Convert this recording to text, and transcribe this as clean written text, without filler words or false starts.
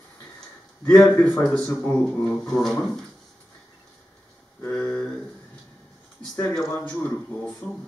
Diğer bir faydası bu programın, ister yabancı uyruklu olsun,